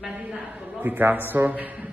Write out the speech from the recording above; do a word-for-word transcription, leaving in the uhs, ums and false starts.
Picasso.